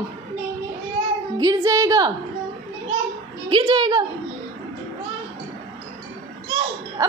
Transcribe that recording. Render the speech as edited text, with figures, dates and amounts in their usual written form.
गिर जाएगा, गिर जाएगा। अब।